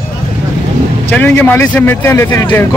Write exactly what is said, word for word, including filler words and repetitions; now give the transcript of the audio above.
चलिए इनके मालिक से मिलते हैं, लेते हैं डिटेल।